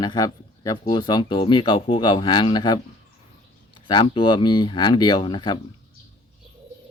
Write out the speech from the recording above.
นะครับ จับคู่สองตัวมีเก้าคู่เก้าหางนะครับ สามตัวมีหางเดียวนะครับ